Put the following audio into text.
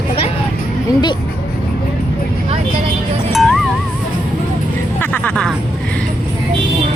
Hindi. Ah, dala niyo.